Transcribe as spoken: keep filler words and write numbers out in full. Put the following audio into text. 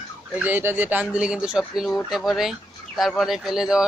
এই যে এটা দিয়ে টান দিলে কিন্তু সবগুলো উঠে পড়ে, তারপরে ফেলে দেওয়া।